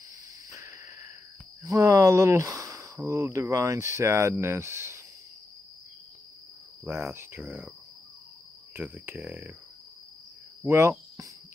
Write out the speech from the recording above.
Well, a little divine sadness. Last trip to the cave. Well,